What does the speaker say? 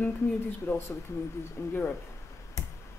Communities, but also with communities in Europe.